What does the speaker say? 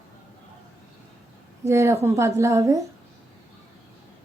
যে এরকম পাতলা হবে।